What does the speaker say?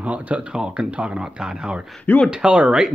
Talking about Todd Howard. You go tell her right